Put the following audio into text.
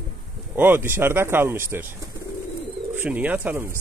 O dışarıda kalmıştır. Kuşu niye atalım biz?